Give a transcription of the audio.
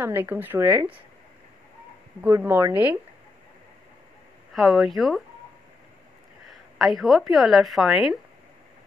Assalamualaikum students. Good morning. How are you? I hope you all are fine.